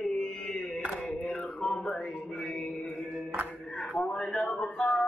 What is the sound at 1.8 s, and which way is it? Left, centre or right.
Music, left.